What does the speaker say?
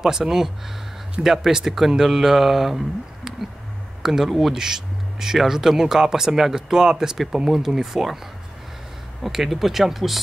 Apa să nu dea peste când îl udi și ajută mult ca apa să meargă toată spre pământ uniform. Ok, după ce am pus